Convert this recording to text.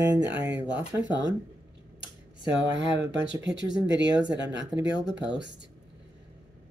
And I lost my phone. So I have a bunch of pictures and videos that I'm not going to be able to post.